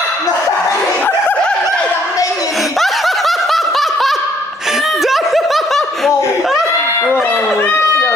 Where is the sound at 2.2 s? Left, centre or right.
Left.